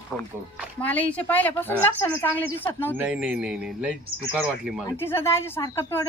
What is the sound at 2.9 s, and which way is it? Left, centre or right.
Speech, centre.